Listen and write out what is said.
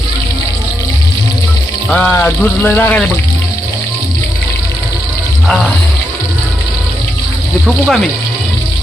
हा, दूध लय लागायला बघ. ते फुकू का मी?